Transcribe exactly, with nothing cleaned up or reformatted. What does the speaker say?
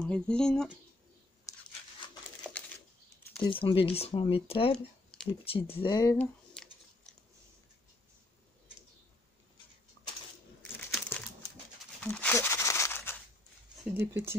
Résine, des embellissements en métal, des petites ailes. Donc ça, c'est des petits